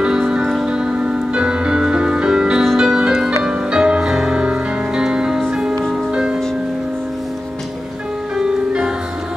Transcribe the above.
(no speech)